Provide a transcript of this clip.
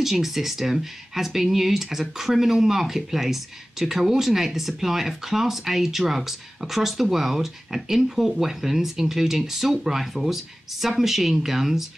System has been used as a criminal marketplace to coordinate the supply of Class A drugs across the world and import weapons, including assault rifles, submachine guns,